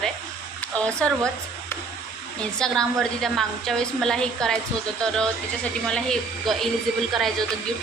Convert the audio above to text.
आहे सर्वच. इंस्टाग्रामवरती त्या मागच्या वेळेस मला हे करायचं होतं, तर त्याच्यासाठी मला हे एलिजिबल करायचं होतं गिफ्ट.